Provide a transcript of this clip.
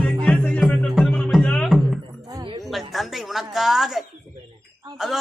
எங்கே செய்ய வேண்டும் திருமணம் ஐயா? உங்கள் தந்தை உனக்காக. அதோ.